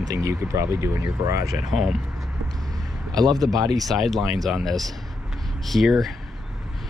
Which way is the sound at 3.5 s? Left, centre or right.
Right.